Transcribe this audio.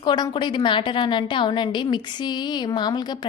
కోవడం కూడా ఇది మ్యాటర్ అని అంటే అవునండి. మిక్సీ మామూలుగా.